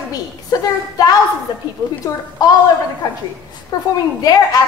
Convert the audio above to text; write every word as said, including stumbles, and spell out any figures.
Week, so there are thousands of people who toured all over the country performing their